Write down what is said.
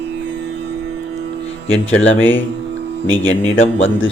என் செல்லமே, நீ என்னிடம் வந்து